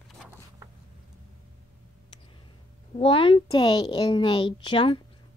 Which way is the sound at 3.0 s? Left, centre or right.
Centre.